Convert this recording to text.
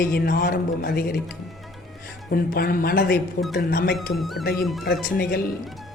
ஆரம்பம் அதிகரிக்கும். உன் மனதை போட்டு நமைக்கும் குடையும் பிரச்சனைகள்.